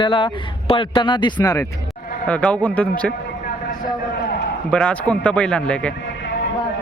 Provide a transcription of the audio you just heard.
आपल्याला पळताना दिसणार आहेत. गाव कोणतं तुमचं? बरं, आज कोणता बैल आणलाय काय?